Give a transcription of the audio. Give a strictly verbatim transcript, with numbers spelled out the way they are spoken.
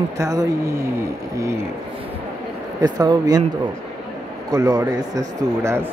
Sentado y, y he estado viendo colores, texturas.